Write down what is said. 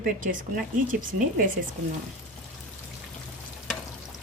Prepare చేసుకున్న ఈ చిప్స్ని వేసేసుకుందాం.